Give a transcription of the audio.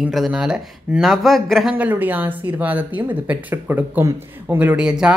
அப்படின்றதுனால நவ கிரகங்களுடைய ஆசீர்வாதத்தையும் இது பெற்றுக் கொடுக்கும். உங்களுடைய.